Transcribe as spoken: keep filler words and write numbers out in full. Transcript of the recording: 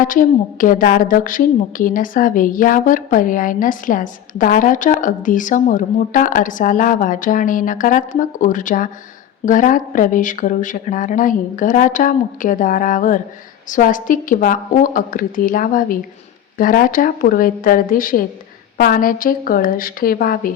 घराचे मुख्य दार दक्षिणमुखी नसावे. यावर पर्याय नसल्यास दाराच्या अगदी समोर मोठा आरसा लावा, ज्याने नकारात्मक ऊर्जा घरात प्रवेश करू शकणार नाही. घराच्या मुख्य दारावर स्वास्तिक किंवा ओ आकृती लावावी. घराच्या पूर्वोत्तर दिशेत पाण्याचे कळश ठेवावे.